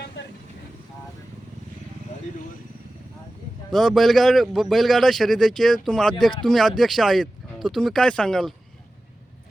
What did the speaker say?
दादा, बैलगाडा शर्यतीचे तुम्ही अध्यक्ष आहेत, तर तुम्ही काय सांगाल?